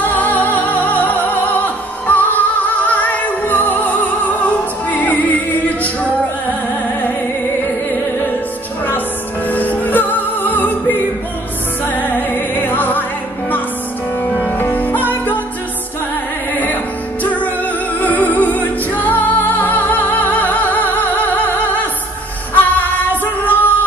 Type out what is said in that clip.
I won't betray his trust, though people say I must. I've got to stay true just as long.